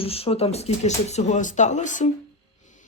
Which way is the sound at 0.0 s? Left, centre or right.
Centre.